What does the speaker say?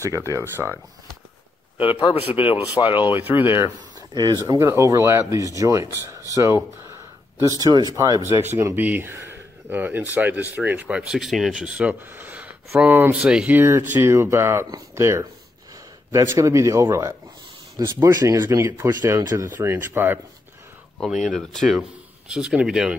Stick out the other side. Now the purpose of being able to slide it all the way through there is I'm going to overlap these joints. So this 2-inch pipe is actually going to be inside this 3-inch pipe, 16 inches. So from say here to about there, that's going to be the overlap. This bushing is going to get pushed down into the 3-inch pipe on the end of the 2. So it's going to be down in